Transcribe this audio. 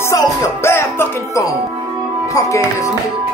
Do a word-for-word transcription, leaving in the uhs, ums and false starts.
Sold me a bad fucking phone. Punk ass nigga.